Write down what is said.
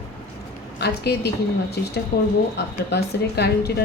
আজকে দেখে নেওয়ার চেষ্টা করব আপনার পার্সনের কারেন্ট।